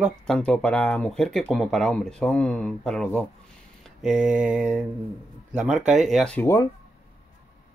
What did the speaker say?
Tanto para mujer que como para hombre, son para los dos. La marca es Easy World.